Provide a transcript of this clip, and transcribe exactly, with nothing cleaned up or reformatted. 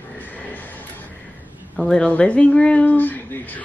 A little living room.